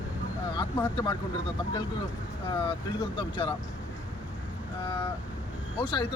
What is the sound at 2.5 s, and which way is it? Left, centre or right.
Speech, centre.